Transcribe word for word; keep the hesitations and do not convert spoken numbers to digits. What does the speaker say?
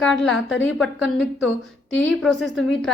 काढला तरीही पटकन निघतो. तीही प्रोसेस तुम्ही ट्राय.